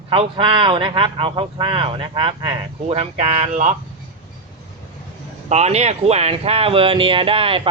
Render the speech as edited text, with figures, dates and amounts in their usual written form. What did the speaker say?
คร่าวๆนะครับ เอาคร่าวๆนะครับครูทำการล็อก ตอนนี้ครูอ่านค่าเวอร์เนียร์ได้